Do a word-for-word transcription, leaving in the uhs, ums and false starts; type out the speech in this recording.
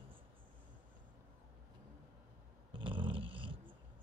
(no speech)